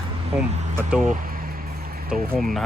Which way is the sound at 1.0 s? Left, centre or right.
Right.